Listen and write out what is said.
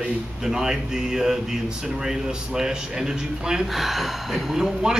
Denied the incinerator slash energy plant. Maybe we don't want.